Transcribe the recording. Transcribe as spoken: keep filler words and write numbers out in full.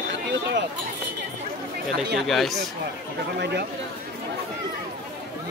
ये देखिए गाइस।